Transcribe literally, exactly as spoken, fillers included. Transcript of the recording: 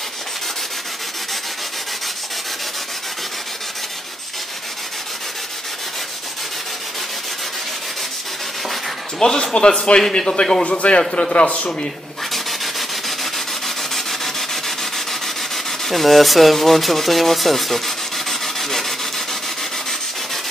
Czy możesz podać swoje imię do tego urządzenia, które teraz szumi? Nie no, ja sobie wyłączę, bo to nie ma sensu. Nie.